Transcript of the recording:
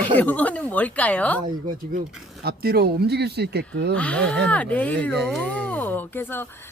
이거는 뭘까요? 아, 이거 지금 앞뒤로 움직일 수 있게끔 네, 해놓은 거예요. 레일로. 그래서.